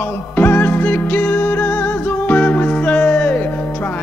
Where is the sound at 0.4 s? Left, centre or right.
Left.